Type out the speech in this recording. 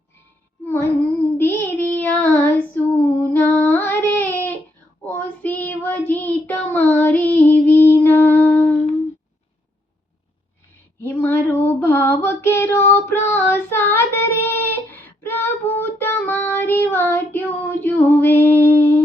મંદિરિયા સુના રે, ઓ શિવજી તમારી વિના. હે મારો ભાવ કેરો પ્રસાદ રે, પ્રભુ તમારી વાટ્યું જુએ.